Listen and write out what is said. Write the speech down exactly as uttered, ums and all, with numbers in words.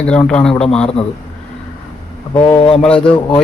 കിലോമീറ്ററാണ് ഇവിടെ മാറുന്നത്. അപ്പോൾ നമ്മളത്.